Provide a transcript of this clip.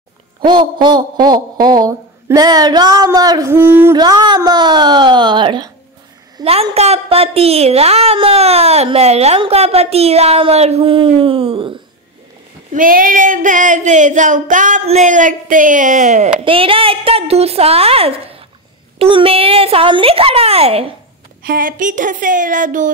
हो हो हो हो, मैं रावण हूँ, रावण, लंकापति रावण, मैं लंकापति रावण हूँ। मेरे भय से सब कांपने लगते हैं। तेरा इतना दुस्साहस, तू मेरे सामने खड़ा है। हैप्पी दशहरा दोस्तों।